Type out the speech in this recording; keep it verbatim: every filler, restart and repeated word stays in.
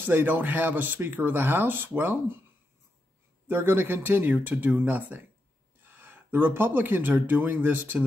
They don't have a Speaker of the House, well, they're gonna continue to do nothing. The Republicans are doing this to